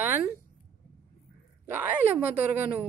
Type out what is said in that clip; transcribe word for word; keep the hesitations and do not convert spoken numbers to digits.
రాయాలమ్మా త్వరగా నువ్వు.